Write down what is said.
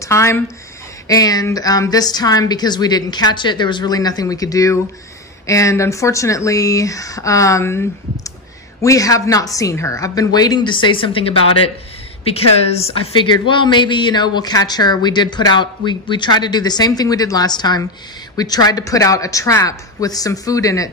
Time. And this time, because we didn't catch it, there was really nothing we could do. And unfortunately, we have not seen her. I've been waiting to say something about it because I figured, well, maybe, you know, we'll catch her. We did put out, we tried to do the same thing we did last time. We tried to put out a trap with some food in it.